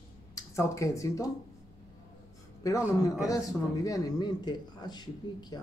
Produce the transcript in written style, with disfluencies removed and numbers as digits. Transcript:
South Kensington. Però South adesso non mi viene in mente, ah, ci picchia.